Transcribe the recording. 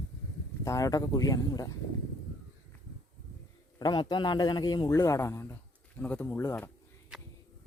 താഴോട്ടൊക്കെ കുഴിയാണ് ഇവിടെ. ഇവിടെ മൊത്തം താണ്ട് കണക്ക് ഈ മുള്ള് കാടാണ് കേട്ടോ. കണക്കത്ത് മുള്ള് കാടാണ്.